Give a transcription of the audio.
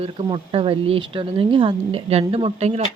ഇവർക്ക് മുട്ട വലിയ ഇഷ്ടമല്ലെന്നെങ്കിൽ അതിന്റെ 2 മുട്ടയെങ്കിലും.